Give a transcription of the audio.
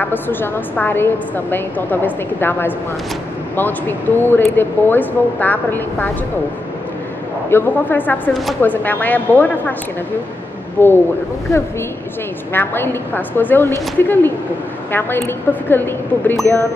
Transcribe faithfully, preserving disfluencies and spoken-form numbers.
Acaba sujando as paredes também, então talvez tenha que dar mais uma mão de pintura e depois voltar pra limpar de novo. E eu vou confessar pra vocês uma coisa, minha mãe é boa na faxina, viu? Boa. Eu nunca vi, gente, minha mãe limpa as coisas, eu limpo, fica limpo. Minha mãe limpa, fica limpo, brilhando.